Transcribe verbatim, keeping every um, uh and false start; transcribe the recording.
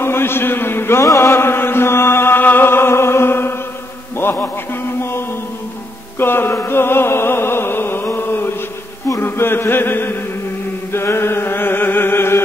Kalmışım kardeş, mahkum oldum kardeş, gurbet elinde.